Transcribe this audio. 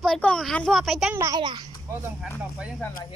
เปิดกล้องหันพ่อไปจังใดล่ะ บ่ต้องหันดอก ไปจังซั่นล่ะ